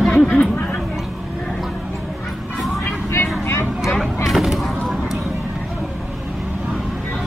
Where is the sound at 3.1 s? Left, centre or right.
Left.